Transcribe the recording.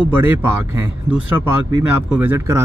बड़े पार्क हैं। दूसरा पार्क भी मैं आपको विज़िट करा।